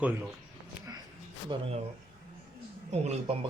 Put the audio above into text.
கோயிலூர். பாருங்கள், உங்களுக்கு பம்ப.